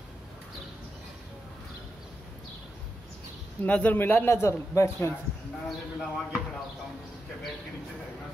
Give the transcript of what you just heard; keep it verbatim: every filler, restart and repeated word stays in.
नजर मिला, नजर बैट्समैन से। नजर मिला, वहाँ आगे खड़ा होता हूँ उसके बैट के नीचे।